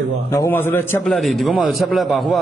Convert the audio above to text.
နော်ဟိုမှာဆိုလဲချက်ပလက်တွေဒီဘက်မှာဆိုချက်ပလက်ပါဟိုက။